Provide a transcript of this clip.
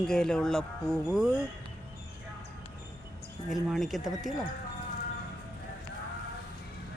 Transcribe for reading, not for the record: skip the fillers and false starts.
இங்கையில் உள்ள பூவு மயில் மாணிக்கத்தை பற்றியெல்லாம்.